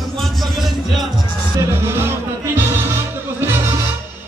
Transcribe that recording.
Cuánta violencia. Se le tantito.